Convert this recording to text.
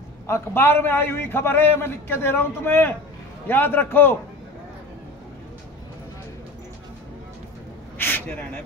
अखबार में आई हुई खबर है, मैं लिख के दे रहा हूं तुम्हें, याद रखो।